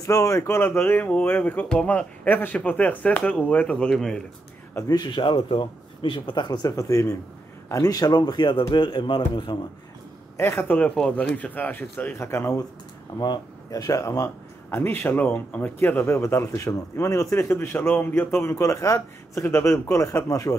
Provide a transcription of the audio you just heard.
אצלו כל הדברים, הוא רואה, הוא אמר, איפה שפותח ספר, הוא רואה את הדברים האלה. אז מישהו שאל אותו, מישהו פתח לו ספר תהילים. אני שלום וכי אדבר, אמה למלחמה. איך אתה רואה פה הדברים שלך שצריך הקנאות? אמר, ישר, אמר, אני שלום, אמר, כי אדבר בדלת לשונות. אם אני רוצה לחיות בשלום, להיות טוב עם כל אחד, צריך לדבר עם כל אחד משהו.